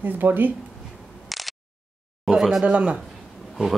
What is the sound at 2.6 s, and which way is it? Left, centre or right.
Speech, right.